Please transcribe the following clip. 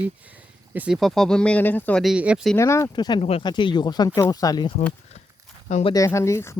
FC พ่อพ่อแม่แม่กันนะครับสวัสดี FC นะล่ะทุกท่านทุกคนครับที่อยู่กับซันโจสาลินครับ อังบดแดงทันนี้